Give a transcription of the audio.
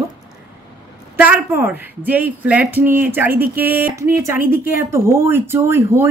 তারপর যেই ফ্ল্যাট নিয়ে চারিদিকে এত হই চই হই।